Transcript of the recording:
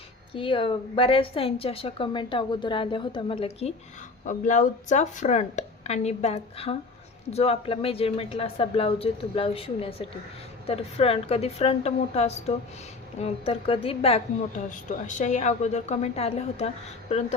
की बऱ्याच ताईंच्या अशा कमेंट अगोदर आल्या होत्या मला की ब्लाऊजचा फ्रंट आणि बॅक हा जो आपला मेजरमेंटला असा ब्लाऊज येतो ब्लाऊज शिवण्यासाठी, तर फ्रंट कधी फ्रंट मोठा असतो तर कधी बॅक मोठा असतो, अशाही अगोदर कमेंट आल्या होत्या. परंतु.